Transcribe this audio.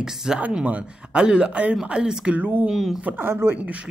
Nichts sagen, Mann. Allem alles gelogen, von anderen Leuten geschrieben.